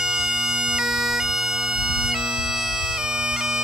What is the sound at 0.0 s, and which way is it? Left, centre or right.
Bagpipes, centre.